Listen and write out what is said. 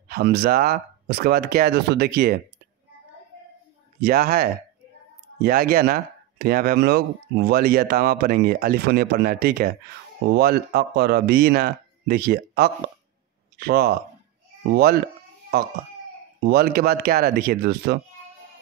हमज़ा, उसके बाद क्या है दोस्तों, देखिए या है, या आ गया ना, तो यहाँ पे हम लोग वल यतामा पढ़ेंगे, अलिफ नहीं पढ़ना है, ठीक है। वल अकरबीना, देखिए अक र वल अक, वल के बाद क्या आ रहा है देखिए दोस्तों,